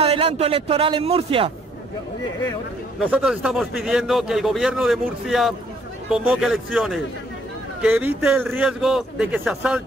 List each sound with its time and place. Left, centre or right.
0.0 s speech: right
3.0 s a man's voice: centre